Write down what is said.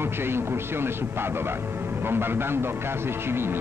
Incursione su Padova, bombardando case civili.